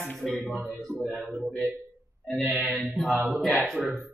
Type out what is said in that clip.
And so we wanted to explore that a little bit. And then look at sort of